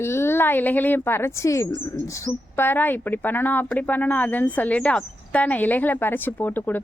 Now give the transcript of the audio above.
எல்லா இலைகளையும் பறித்து சூப்பராக இப்படி பண்ணணும் அப்படி பண்ணணும் அதுன்னு சொல்லிட்டு அத்தனை இலைகளை பறித்து போட்டு கொடுப்பேன்.